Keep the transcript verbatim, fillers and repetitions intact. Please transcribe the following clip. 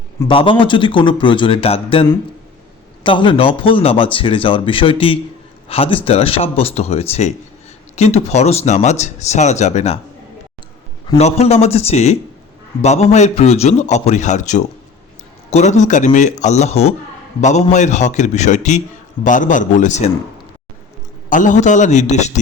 বাবা মা যদি কোনো প্রয়োজনে ডাক দেন, তাহলে নফল নামাজ ছেড়ে যাওয়ার বিষয়টি হাদিস দ্বারা সাব্যস্ত হয়েছে, কিন্তু ফরজ নামাজ ছাড়া যাবে না। নফল নামাজের চেয়ে বাবা মায়ের প্রয়োজন অপরিহার্য। কোরআনুল কারিমে আল্লাহ বাবা মায়ের হকের বিষয়টি বারবার বলেছেন। আল্লাহ তাআলা নির্দেশ।